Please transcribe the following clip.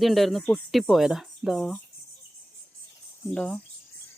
ഉണ്ടായിരുന്നു, പൊട്ടിപ്പോയതാ. ഇതോ ഉണ്ടോ?